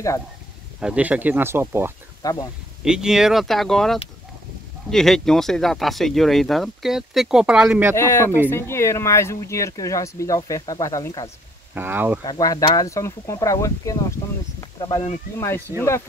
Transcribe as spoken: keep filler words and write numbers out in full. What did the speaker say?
Obrigado. Aí deixa aqui na sua porta. Tá bom. E dinheiro até agora, de jeito nenhum, você já tá sem dinheiro ainda, porque tem que comprar alimento pra família. é, Eu tô sem dinheiro, mas o dinheiro que eu já recebi da oferta tá guardado lá em casa. Ah, tá guardado, só não fui comprar hoje porque nós estamos trabalhando aqui, mas segunda-feira.